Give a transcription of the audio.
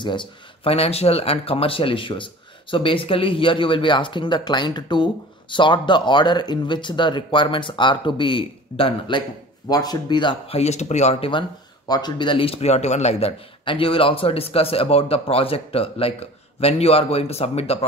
Guys, financial and commercial issues. So basically here you will be asking the client to sort the order in which the requirements are to be done, like what should be the highest priority one, what should be the least priority one, like that. And you will also discuss about the project, like when you are going to submit the